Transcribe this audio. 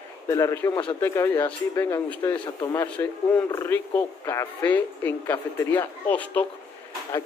De la región mazateca, y así vengan ustedes a tomarse un rico café en Cafetería Ostoc.